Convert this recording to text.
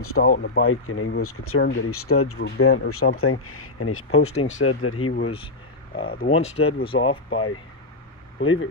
Install it in the bike, and he was concerned that his studs were bent or something, and his posting said that he was the one stud was off by, I believe it.